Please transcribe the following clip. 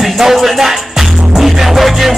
Overnight. We've been working.